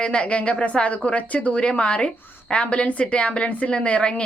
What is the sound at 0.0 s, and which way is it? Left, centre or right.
A woman's voice, left.